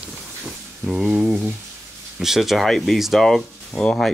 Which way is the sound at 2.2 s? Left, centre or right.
Centre.